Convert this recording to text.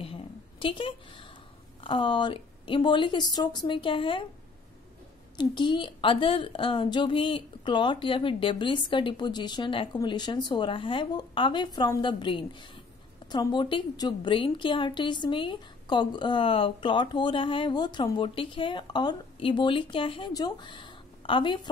हैं, ठीक है। और एम्बोलिक स्ट्रोक्स में क्या है कि अदर जो भी क्लॉट या फिर डेब्रिस का डिपोजिशन एक्युमुलेशन हो रहा है वो away from the brain. Thrombotic जो ब्रेन की आर्टरीज में क्लॉट हो रहा है वो थ्रोम्बोटिक है, और इबोलिक क्या है जो अवे।